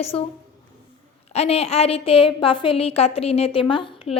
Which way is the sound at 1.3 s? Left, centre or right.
Left.